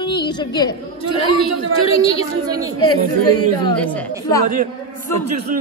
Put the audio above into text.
12 ཀྱི་18། 12 ཀྱི་32། གསུམ་ལ་དེ། གཅིག་གསུམ།